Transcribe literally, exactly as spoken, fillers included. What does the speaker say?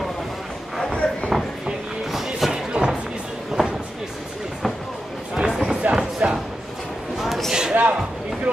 Sinistra, incrocio, sinistra, incrocio, sinistra, sinistra. Sinistra, ci sta, ci sta. Brava, incrocio.